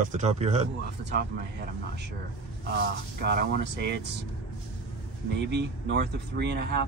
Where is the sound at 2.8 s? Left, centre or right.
Right.